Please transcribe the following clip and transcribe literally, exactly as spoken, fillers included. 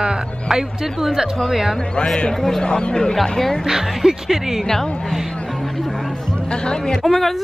Uh, I did balloons at twelve A M Sprinklers were on when we got here. Are you kidding? No. Uh-huh. We had Oh my god, this